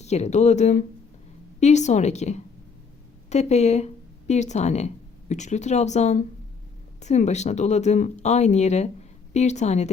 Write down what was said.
Kere doladım. Bir sonraki tepeye bir tane üçlü trabzan, tığın başına doladım. Aynı yere bir tane de.